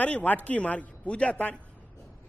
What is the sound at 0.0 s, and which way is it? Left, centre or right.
A man's voice, left.